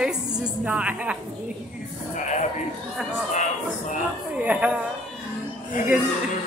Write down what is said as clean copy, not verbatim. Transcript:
Face is just not happy. Not happy. Smile, smile. Yeah. You can.